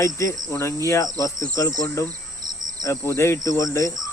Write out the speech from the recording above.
ഉണങ്ങിയ വസ്തുക്കൾ കൊണ്ടും പുതയിട്ടുകൊണ്ട്.